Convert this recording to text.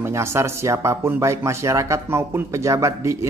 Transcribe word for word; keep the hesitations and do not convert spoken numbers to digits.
Menyasar siapapun baik masyarakat maupun pejabat di.